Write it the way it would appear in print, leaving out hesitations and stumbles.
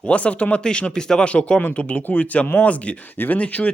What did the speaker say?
У вас автоматично після вашого коменту блокуються мозги, і ви не чуєте.